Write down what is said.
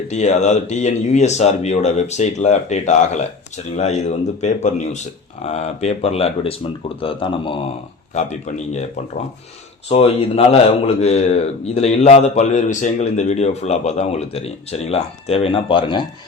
அதாவது டிஎன்யூஎஸ்ஆர்பியோட வெப்சைட்டில் அப்டேட் ஆகலை, சரிங்களா? இது வந்து பேப்பர் நியூஸு, பேப்பரில் அட்வர்டைஸ்மெண்ட் கொடுத்ததை தான் நம்ம காப்பி பண்ணி இங்கே பண்ணுறோம். ஸோ இதனால் உங்களுக்கு இதில் இல்லாத பல்வேறு விஷயங்கள் இந்த வீடியோ ஃபுல்லாக பார்த்தா உங்களுக்கு தெரியும், சரிங்களா? தேவைன்னா பாருங்கள்.